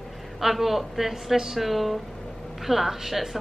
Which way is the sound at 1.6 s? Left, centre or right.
Centre.